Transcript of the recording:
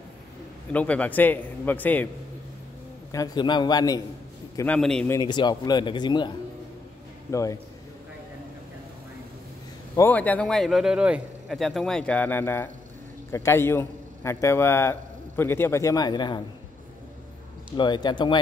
ລົງໄປປາກເຊ ປາກເຊ ຂຶ້ນມາມື້ວານນີ້ ຂຶ້ນມາມື້ນີ້ ມື້ນີ້ກໍຊິອອກເລີຍ ແລ້ວກໍຊິເມືອ. ໂດຍ ໂອ້ ອາຈານທອງໄມ້ ໂດຍ ໂດຍ ໂດຍ ອາຈານທອງໄມ້ກໍນັ້ນນະ ກໍໄກຢູ່ ຫາກແຕ່ວ່າເພິ່ນກໍທ່ຽວໄປທ່ຽວມາຢູ່ນະຫັ້ນ. ໂດຍ ອາຈານທອງໄມ້.